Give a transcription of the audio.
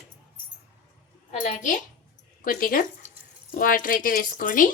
అలాగే కొద్దిగా వాటర్ అయితే వేసుకొని.